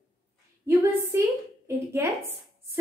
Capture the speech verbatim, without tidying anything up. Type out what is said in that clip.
You will see it gets